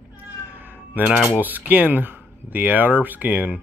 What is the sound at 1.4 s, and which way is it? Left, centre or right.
Speech, right.